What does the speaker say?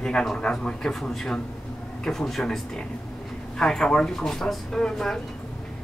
Llega al orgasmo y qué funciones tiene. Hi, how are you? ¿Cómo estás? Normal.